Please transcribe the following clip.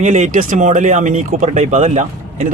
Latest model ആ mini Cooper type അതല്ല, അതിന്.